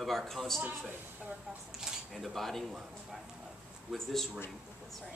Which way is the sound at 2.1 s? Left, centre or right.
Centre.